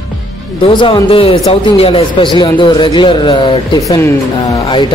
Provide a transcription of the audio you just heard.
Dosa வந்து south இந்தியாவில் especially வந்து ஒரு regular tiffin item.